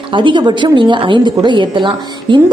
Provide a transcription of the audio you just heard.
அதிகபட்சம் நீங்க 5 கூட ஏத்தலாம். இந்த